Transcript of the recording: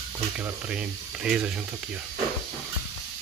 Coloquei ela presa junto aqui, ó.